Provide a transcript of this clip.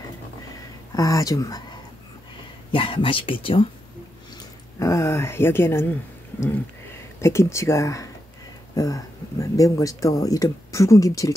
아주 야, 맛있겠죠? 여기에는 백김치가 매운 것이 또 이런 붉은 김치를.